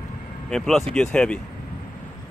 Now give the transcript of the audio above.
And plus it gets heavy.